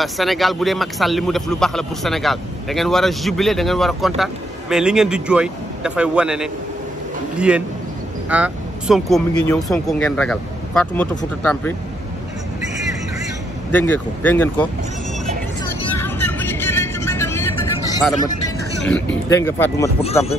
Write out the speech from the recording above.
Sénégal bu dee Macky Sall li mu def lu baax la pour Sénégal, da ngeen war a jubiler, da ngeen war a kontaan. Mais li ngeen di jooy dafay wane ne li yéen ah Sonko mi ngi ñëw, Sonko ngeen ragal. Fatoumata Fouta Tampi, dégg ngeen ko, dégg ngeen ko. Xaaral ma, dégg nga Fatoumata Fouta Tampi.